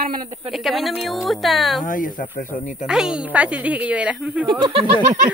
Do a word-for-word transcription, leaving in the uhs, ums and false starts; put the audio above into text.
Es que a mí no me gusta. Ay, esa personita. No, no. Ay, fácil dije que yo era.